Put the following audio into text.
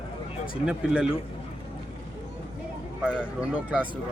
చిన్న పిల్లలు రెండో క్లాసు.